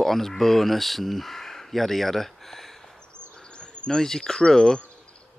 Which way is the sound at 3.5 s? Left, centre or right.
Left.